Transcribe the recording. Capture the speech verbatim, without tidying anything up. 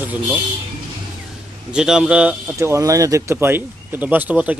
জন্য, যেটা আমরা একটা অনলাইনে দেখতে পাই, কিন্তু বাস্তবতা।